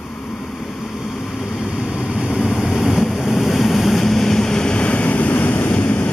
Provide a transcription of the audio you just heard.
(no speech)